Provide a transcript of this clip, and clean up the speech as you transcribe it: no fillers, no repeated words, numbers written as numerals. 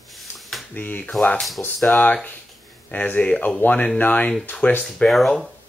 The collapsible stock has a 1 in 9 twist barrel.